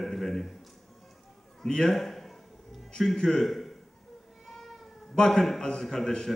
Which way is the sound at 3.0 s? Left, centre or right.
Centre.